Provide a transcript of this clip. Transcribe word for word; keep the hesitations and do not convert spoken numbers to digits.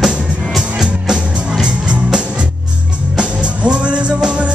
Woman is a woman.